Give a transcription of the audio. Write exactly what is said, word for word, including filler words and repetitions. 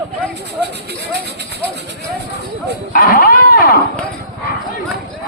ఆహా!